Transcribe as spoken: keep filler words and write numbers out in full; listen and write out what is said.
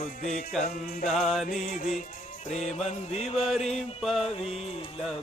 బుద్ధి కందానిది ప్రేమన్ వివరింపవీల.